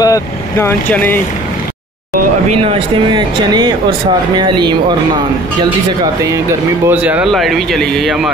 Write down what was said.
नान चने। तो अभी नाश्ते में चने और साथ में हलीम और नान जल्दी से खाते हैं। गर्मी बहुत ज़्यादा, लाइट भी चली गई है हमारी।